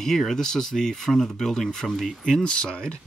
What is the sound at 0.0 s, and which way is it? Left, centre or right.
Speech, centre.